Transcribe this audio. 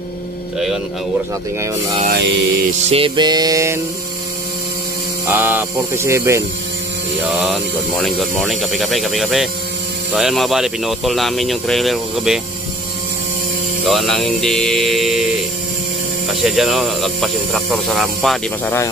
So ayun, ang oras natin ngayon ay 7:47. Ayun, good morning, good morning. Kape, kape, kape, kape. So ayun mga buddy, pinutol namin yung trailer ko gabi. Gawa nang hindi kasi dyan, oh, lagpas yung traktor sa rampa, di masara.